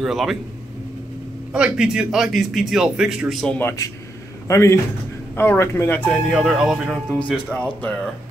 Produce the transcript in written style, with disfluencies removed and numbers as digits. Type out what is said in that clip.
Rear lobby. I like these PTL fixtures so much. I mean, I would recommend that to any other elevator enthusiast out there.